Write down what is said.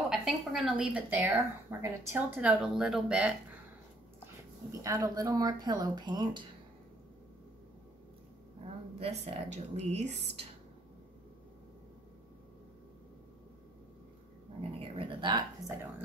I think we're gonna leave it there. We're gonna tilt it out a little bit. Maybe add a little more pillow paint around this edge at least. We're gonna get rid of that because I don't